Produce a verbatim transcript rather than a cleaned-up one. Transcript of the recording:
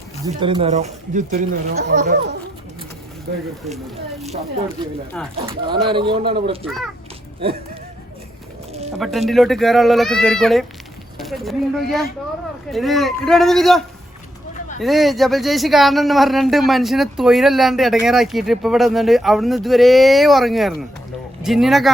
ഇജ്ജ് ഇത്രയും നേരം ഇജ്ജ് ഇത്രയും നേരം അവിടെ ഇതായി കിടക്കില്ലേ? ചത്ത് കിടക്കില്ലേ? ഞാൻ അനങ്ങിയോണ്ടാണ് ഇവിടെ എത്തിയത്. അപ്പൊ ടെന്റിലോട്ട് കയറാനുള്ളതൊക്കെ കയറിക്കോളി. ഇത് ഇങ്ങോട്ട് നോക്കിയാ. ഇത് ഇടാണ് ഇതോ. ഇത് ജബൽ ജയ്സ് കാണണമെന്ന് പറഞ്ഞിട്ട് മനുഷ്യനെ തൊയിലല്ലാണ്ട് ഇടങ്ങേറാക്കിയിട്ട് ഇപ്പൊ ഇവിടെ വന്നിട്ട് അവിടുന്ന് ഇതുവരെ ഉറങ്ങുമായിരുന്നു. ജിന്നിനെ.